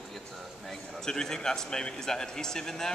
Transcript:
Get the magnet. So do we think that's maybe, is that adhesive in there?